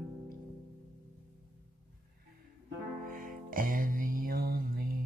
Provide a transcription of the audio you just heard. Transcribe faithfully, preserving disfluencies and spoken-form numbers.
And the only